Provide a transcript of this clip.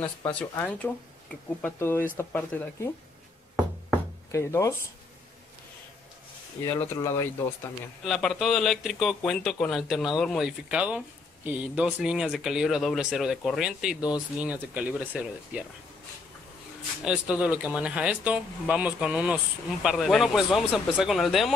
Un espacio ancho que ocupa toda esta parte de aquí. Ok, dos. Y del otro lado hay dos también. El apartado eléctrico cuento con alternador modificado y dos líneas de calibre doble cero de corriente y dos líneas de calibre 0 de tierra. Es todo lo que maneja esto. Vamos con un par de demos. Bueno, pues vamos a empezar con el demo.